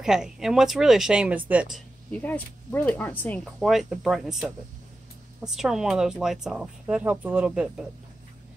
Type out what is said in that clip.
Okay, and what's really a shame is that you guys really aren't seeing quite the brightness of it. Let's turn one of those lights off. That helped a little bit, but.